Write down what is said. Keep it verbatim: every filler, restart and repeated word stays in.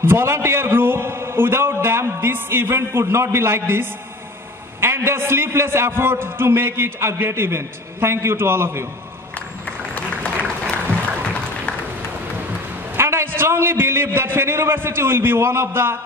Volunteer group, without them this event could not be like this, and their sleepless effort to make it a great event. Thank you to all of you. And I strongly believe that Feni University will be one of the